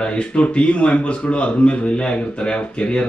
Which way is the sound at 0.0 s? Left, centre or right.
Left.